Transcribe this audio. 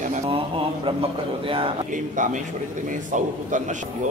ब्रह्म प्रचोदयात्। क्लीं कामेश्वरी मे सौः तन्नभ्यो।